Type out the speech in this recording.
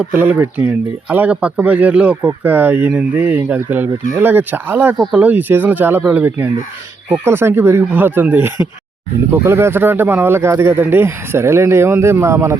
పిల్లలు పెట్టినాయండి. అలాగే పక్క బజార్లో ఒక కుక్క ఈనింది, ఇంకా అది పిల్లలు పెట్టింది. ఇలాగే చాలా కుక్కలు ఈ సీజన్లో చాలా పిల్లలు పెట్టినాయండి. కుక్కల సంఖ్య పెరిగిపోతుంది. ఇన్ని కుక్కలు పెంచడం అంటే మన వల్ల కాదు కదండి. సరేలేండి, ఏముంది, మన.